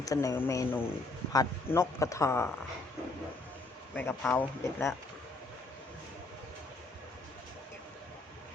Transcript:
เสนอเมนูผัดนกกระทา ใบกะเพราเด็ดแล้ว